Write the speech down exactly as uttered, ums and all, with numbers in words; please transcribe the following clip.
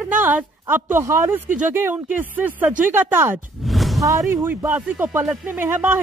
नाज, अब तो हारिस की जगह उनके सिर सजेगा ताज। हारी हुई बाजी को पलटने में है माहिर।